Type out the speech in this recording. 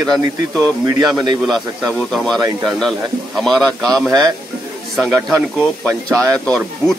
रणनीति तो मीडिया में नहीं बुला सकता, वो तो हमारा इंटरनल है। हमारा काम है संगठन को पंचायत और बूथ।